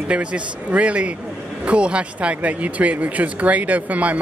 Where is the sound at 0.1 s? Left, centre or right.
Centre.